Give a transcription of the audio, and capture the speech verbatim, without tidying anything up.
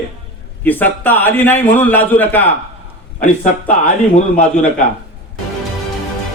की सत्ता आली नाही म्हणून लाजू नका आणि सत्ता आली म्हणून माजू नका.